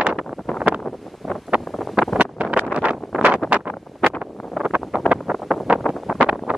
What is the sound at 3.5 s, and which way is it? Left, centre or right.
Wind noise, right.